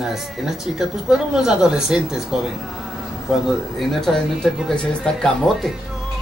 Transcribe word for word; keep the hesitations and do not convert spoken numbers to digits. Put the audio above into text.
Las, en las chicas, pues cuando uno es adolescente, es joven, cuando en nuestra, en nuestra época se está camote.